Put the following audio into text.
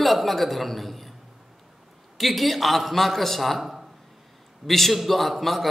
आत्मा का धर्म नहीं है, क्योंकि आत्मा का साथ, विशुद्ध आत्मा का।